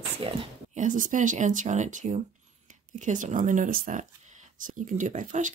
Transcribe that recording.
See it. It has a Spanish answer on it too. The kids don't normally notice that. So you can do it by flash.